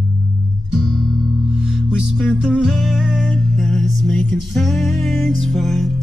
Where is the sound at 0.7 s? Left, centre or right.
Centre.